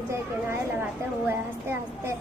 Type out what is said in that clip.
जय के नारे लगाते हुए हंसते हंसते।